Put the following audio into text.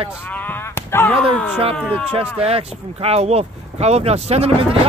Another chop to the chest to X from Kyle Wolf. Kyle Wolf now sending him into the